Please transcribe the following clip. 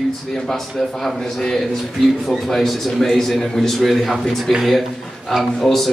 To the ambassador for having us here in this beautiful place. It's amazing and we're just really happy to be here. And also